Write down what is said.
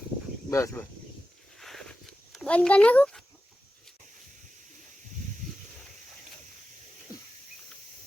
બસ બસ. બંધ કરી નાખું.